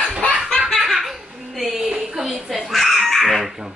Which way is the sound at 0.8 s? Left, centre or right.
Centre.